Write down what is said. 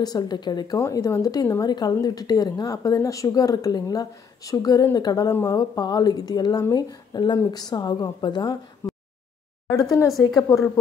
Result கிடைக்கும். இதை வந்துட்டு இந்த மாதிரி கலந்து விட்டுட்டே இருங்க. அப்போ தான் என்ன, சுகர் இருக்கு இல்லைங்களா, சுகரு, இந்த கடலை மாவு, பால், இது எல்லாமே நல்லா மிக்ஸ் ஆகும். அப்போ தான். அடுத்து நான் சேர்க்க பொருள்.